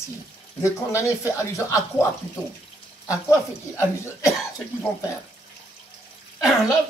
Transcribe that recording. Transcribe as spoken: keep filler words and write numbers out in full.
Le condamné fait allusion à quoi plutôt? À quoi fait-il allusion ce qu'ils vont faire? Là,